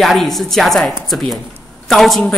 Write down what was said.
压力是加在这边，高经费。